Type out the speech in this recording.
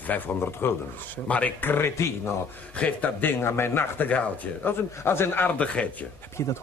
500 gulden. Maar ik cretino, geef dat ding aan mijn nachtegaaltje. Als een aardigheidje. Heb je dat